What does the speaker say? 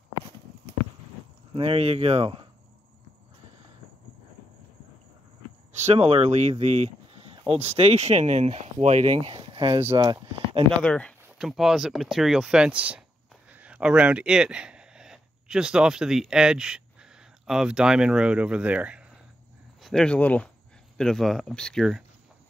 There you go. Similarly, the old station in Whiting has another composite material fence around it, just off to the edge of Diamond Road over there. So there's a little bit of a obscure